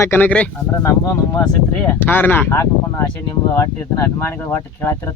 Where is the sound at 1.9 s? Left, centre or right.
Left.